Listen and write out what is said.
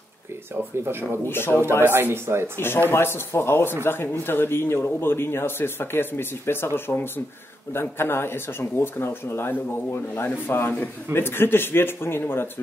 Okay, ist ja auf jeden Fall schon mal gut, dass ihr euch dabei einig seid. Ich schaue meistens voraus und sage, in untere Linie oder obere Linie hast du jetzt verkehrsmäßig bessere Chancen. Und dann kann er, er ist ja schon groß, kann er auch schon alleine überholen, alleine fahren. Wenn es kritisch wird, springe ich immer dazwischen.